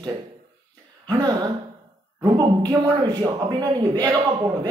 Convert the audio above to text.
Step. ஆனா ரொம்ப முக்கியமான விஷயம் அப்படின்னா நீங்க வேகமா போகணும்.